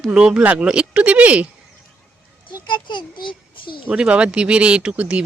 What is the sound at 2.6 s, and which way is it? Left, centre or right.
A child's voice, left.